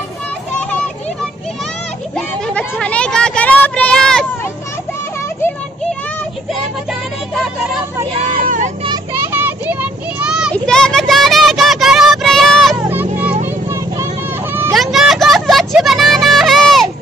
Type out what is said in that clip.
इसे बचाने का करो प्रयास। इसे बचाने का करो प्रयास। इसे बचाने का करो प्रयास। गंगा को स्वच्छ बनाना है।